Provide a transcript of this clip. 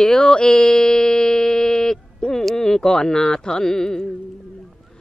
Yêu còn thân.